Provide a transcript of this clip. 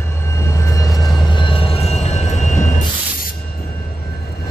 (no speech)